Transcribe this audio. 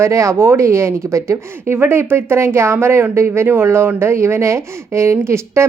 അവരെ അവോയ്ഡ് ചെയ്യാൻ എനിക്ക് പറ്റും. ഇവിടെ ഇപ്പോൾ ഇത്രയും ക്യാമറയുണ്ട്, ഇവനും ഉള്ളതുകൊണ്ട് ഇവനെ എനിക്കിഷ്ടം.